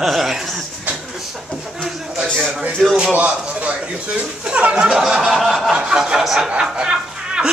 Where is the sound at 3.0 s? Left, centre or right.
Right.